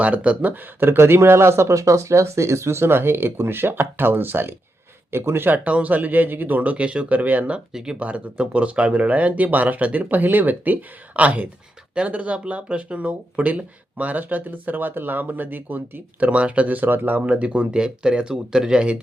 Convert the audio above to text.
भारतरत्न. तर कधी मिळाला असा प्रश्न असल्यास ते इसवी सन आहे 1958 साली. 1958 साली जे आहे जे की धोंडो केशव कर्वे यांना जे की भारतरत्न पुरस्कार मिळाला आहे आणि ते महाराष्ट्रातील पहिले व्यक्ती आहेत. त्यानंतरचा आपला प्रश्न 9 पुढील, महाराष्ट्रातील सर्वात लांब नदी कोणती? तर महाराष्ट्रातील सर्वात लांब नदी कोणती आहे? तर याचं उत्तर जे आहे.